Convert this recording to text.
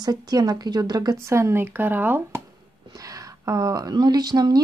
Оттенок идет драгоценный коралл. Ну, лично мне